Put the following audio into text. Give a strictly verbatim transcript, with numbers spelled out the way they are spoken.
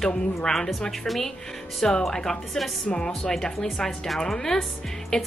Don't move around as much for me. So I got this in a small, so I definitely sized down on this. It's